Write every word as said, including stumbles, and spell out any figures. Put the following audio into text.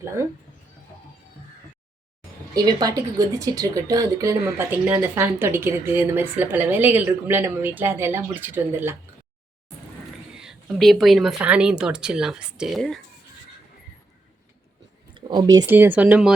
இவன் பாட்டுக்கு குதிச்சிட்டு இருக்கட்டும். அதுக்குள்ளே நம்ம பார்த்திங்கன்னா அந்த ஃபேன் துடைக்கிறது, இந்த மாதிரி சில பல வேலைகள் இருக்கும்ல நம்ம வீட்டில், அதெல்லாம் முடிச்சுட்டு வந்துடலாம். அப்படியே போய் நம்ம ஃபேனையும் தொடச்சிடலாம் ஃபஸ்ட்டு. ஆப்வியஸ்லி நான் சொன்ன.